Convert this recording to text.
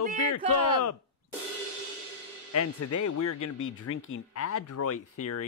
Beer Club! And today we're going to be drinking Adroit Theory.